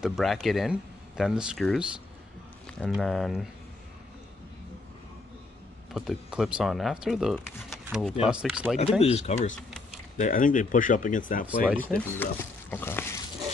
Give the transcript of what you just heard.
The bracket in, then the screws, and then put the clips on after the little plastic slidey things. I think they're just covers. I think they push up against that plate and Slidey things? stiffens up. Okay.